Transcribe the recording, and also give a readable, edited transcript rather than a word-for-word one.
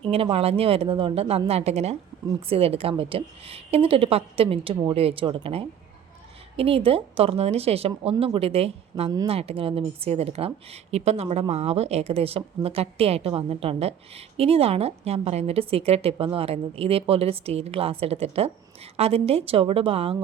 ഇങ്ങനെ വളഞ്ഞ് വരുന്നതുകൊണ്ട് നന്നായിട്ടിങ്ങനെ മിക്സ് ചെയ്തെടുക്കാൻ പറ്റും. എന്നിട്ടൊരു 10 മിനിറ്റ് മൂടി വെച്ച് കൊടുക്കണേ. ഇനി ഇത് തുറന്നതിന് ശേഷം ഒന്നും കൂടി ഇതേ നന്നായിട്ടിങ്ങനെ ഒന്ന് മിക്സ് ചെയ്തെടുക്കണം. ഇപ്പം നമ്മുടെ മാവ് ഏകദേശം ഒന്ന് കട്ടിയായിട്ട് വന്നിട്ടുണ്ട്. ഇനി ഇതാണ് ഞാൻ പറയുന്നൊരു സീക്രട്ട് ടിപ്പ് എന്ന് പറയുന്നത്. ഇതേപോലൊരു സ്റ്റീൽ ഗ്ലാസ് എടുത്തിട്ട് അതിന്റെ ചുവട് ഭാഗം.